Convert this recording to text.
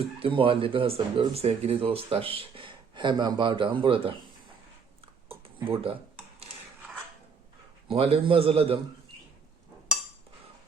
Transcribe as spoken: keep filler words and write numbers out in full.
Sütlü muhallebi hazırlıyorum sevgili dostlar. Hemen bardağım burada. Kupum burada. Muhallebimi hazırladım.